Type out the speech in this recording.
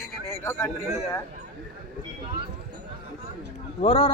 ஒரு.